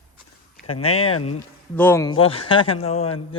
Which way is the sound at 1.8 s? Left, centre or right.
Centre.